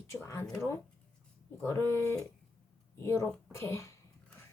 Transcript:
이쪽 안으로 이거를 이렇게.